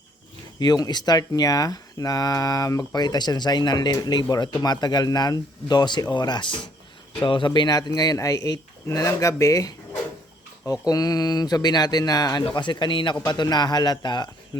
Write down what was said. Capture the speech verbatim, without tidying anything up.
Yung start niya na magpakita siya ng sign ng labor at tumatagal ng dose oras. So sabihin natin ngayon ay eight na ng gabi. O kung sabihin natin na ano, kasi kanina ko pa ito nahalata.